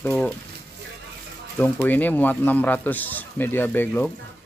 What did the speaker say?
Tungku ini muat 600 media baglog.